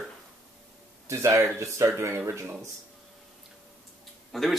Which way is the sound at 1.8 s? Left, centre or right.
Right.